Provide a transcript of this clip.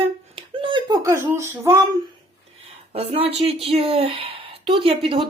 Ну і покажу ж вам. Значить, тут я підготувала.